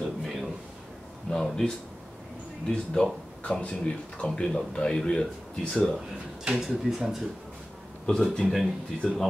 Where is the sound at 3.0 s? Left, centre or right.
Centre.